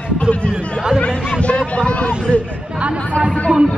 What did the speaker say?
So viel wie alle Menschen weltweit im Schnitt. Alle 2 Sekunden.